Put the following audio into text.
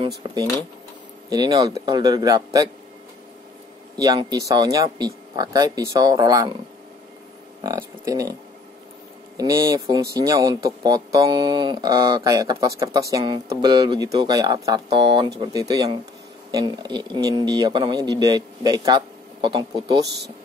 Seperti ini. Jadi ini holder Graphtec yang pisaunya pakai pisau Roland. Nah, seperti ini. Ini fungsinya untuk potong kayak kertas-kertas yang tebel begitu, kayak art karton seperti itu yang ingin di apa namanya di die cut, potong putus.